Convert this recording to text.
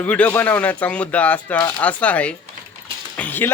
Video बनवण्याचा मुद्दा असा असा आहे, हिला.